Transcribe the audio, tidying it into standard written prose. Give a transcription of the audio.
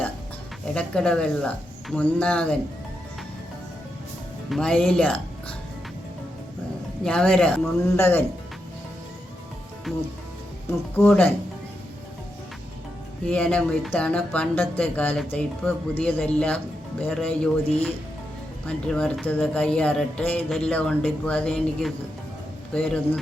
എടക്കട വെള്ള, മുന്നാകൻ, മയില, ഞവര, മുണ്ടകൻ, മുക്കൂടൻ. ഈ ഇനം വിത്താണ് പണ്ടത്തെ കാലത്ത്. ഇപ്പോൾ പുതിയതെല്ലാം വേറെ ജ്യോതി, മറ്റു മറിച്ചത് കയ്യാറട്ട്, ഇതെല്ലാം ഉണ്ട്. ഇപ്പോൾ അതെനിക്ക് പേരൊന്നും.